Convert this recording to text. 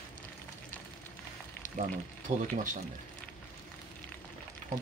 届きましたんで。本